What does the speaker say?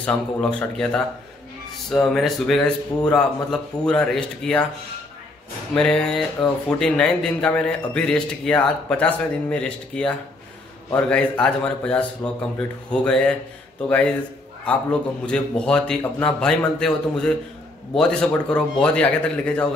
शाम को vlog start किया था। मैंने सुबह गाइस पूरा रेस्ट किया। मैंने 49 दिन का मैंने अभी रेस्ट किया, आज 50वें दिन में रेस्ट किया। और गाइज आज हमारे 50 व्लॉग कंप्लीट हो गए हैं। तो गाइज आप लोग मुझे बहुत ही अपना भाई मानते हो तो मुझे बहुत ही सपोर्ट करो, बहुत ही आगे तक लेके जाओ।